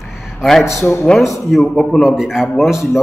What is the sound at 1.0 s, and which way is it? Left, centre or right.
A man's voice, centre.